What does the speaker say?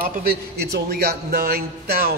Top of it, it's only got 9,000.